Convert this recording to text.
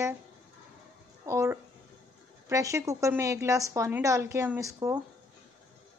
और pressure cooker में एक गिलास पानी डाल के हम इसको।